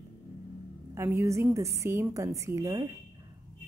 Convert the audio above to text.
I'm using the same concealer.